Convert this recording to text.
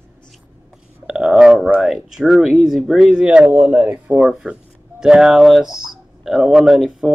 All right, Drew Easy Breezy out of 194 for Dallas. Out of 194.